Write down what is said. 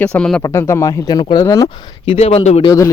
ಸಂಬಂಧಪಟ್ಟಂಥ ಮಾಹಿತಿಯನ್ನು ಕೂಡ ನಾನು ಇದೇ ಒಂದು ವಿಡಿಯೋದಲ್ಲಿ.